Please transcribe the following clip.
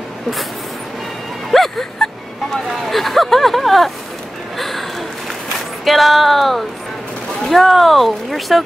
Oh my god. Skittles! Yo, you're so